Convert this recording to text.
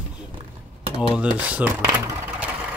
All this over here.